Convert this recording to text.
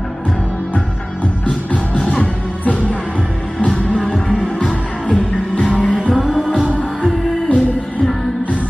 Endingar, mae'r magna, fi'n meddwl.